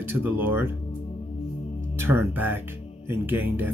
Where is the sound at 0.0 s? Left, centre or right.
Centre.